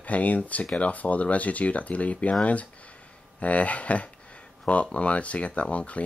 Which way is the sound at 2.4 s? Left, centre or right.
Left.